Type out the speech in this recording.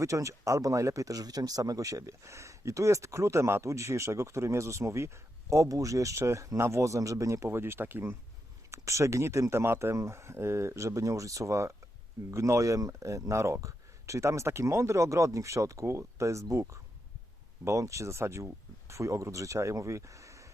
Wyciąć, albo najlepiej też wyciąć samego siebie. I tu jest klucz tematu dzisiejszego, którym Jezus mówi, obłóż jeszcze nawozem, żeby nie powiedzieć takim przegnitym tematem, żeby nie użyć słowa gnojem na rok. Czyli tam jest taki mądry ogrodnik w środku, to jest Bóg, bo On ci zasadził twój ogród życia i mówi,